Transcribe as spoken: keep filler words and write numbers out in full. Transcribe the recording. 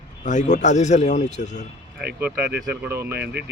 High court ఆదేశాలు ఏమైనా ఇచ్చారు sir? High court ఆదేశాలు కూడా ఉన్నాయండి.